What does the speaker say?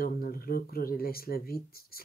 Domnul lucrurile